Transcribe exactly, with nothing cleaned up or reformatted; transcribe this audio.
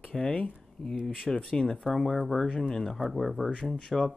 Okay, you should have seen the firmware version and the hardware version show up.